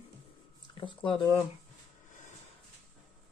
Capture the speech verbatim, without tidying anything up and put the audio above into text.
Раскладываем.